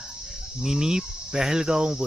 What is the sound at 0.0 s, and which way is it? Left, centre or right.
Cricket, centre.